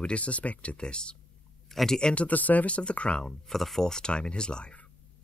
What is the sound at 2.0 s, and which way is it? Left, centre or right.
Speech, left.